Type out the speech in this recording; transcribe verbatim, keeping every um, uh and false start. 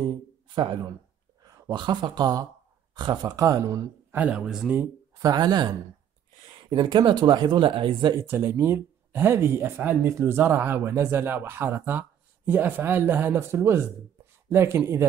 فعل، وخفق خفقان على وزن فعلان. إذا كما تلاحظون أعزائي التلاميذ، هذه أفعال مثل زرع ونزل وحرث هي أفعال لها نفس الوزن، لكن إذا.